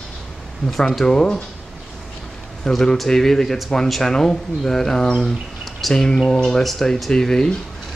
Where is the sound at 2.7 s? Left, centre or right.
Centre.